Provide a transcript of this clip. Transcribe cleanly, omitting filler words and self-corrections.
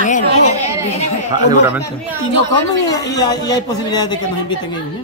Ah, seguramente. Y no comen y hay posibilidades de que nos inviten ellos.